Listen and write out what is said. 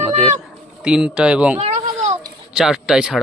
আমাদের 3টা এবং 4টায় ছাড়া।